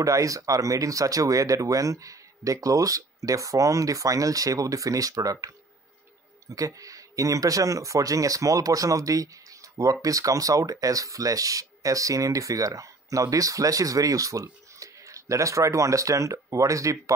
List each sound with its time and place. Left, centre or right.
0.0 s speech: right